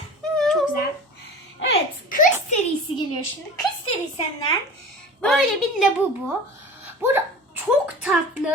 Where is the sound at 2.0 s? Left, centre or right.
Left.